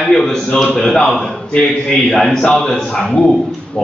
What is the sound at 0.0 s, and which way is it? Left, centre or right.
Speech, centre.